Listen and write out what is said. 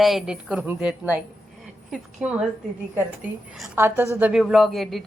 Edit करून देत नाही. इतकी मस्ती ती करती. आता सुद्धा मी ब्लॉग एडिट.